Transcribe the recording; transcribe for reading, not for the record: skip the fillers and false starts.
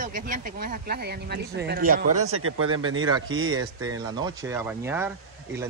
Que siente con esa clase de animalitos. Sí. Y Pero no. Acuérdense que pueden venir aquí en la noche a bañar y la